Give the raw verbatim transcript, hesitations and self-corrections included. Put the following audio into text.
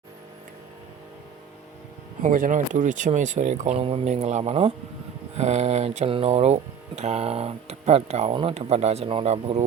ဟုတ်ကဲ့ကျွန်တော်တူတူချစ်မိတ်ဆွေတွေအကုန်လုံးမင်္ဂလာပါနော်။အဲကျွန်တော်တို့ဒါတစ်ပတ်တာပေါ့နော်တစ်ပတ်တာကျွန်တော်ဒါဘု